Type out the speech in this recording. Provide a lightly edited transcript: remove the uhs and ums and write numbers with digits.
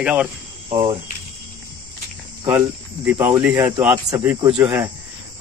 और कल दीपावली है, तो आप सभी को जो है।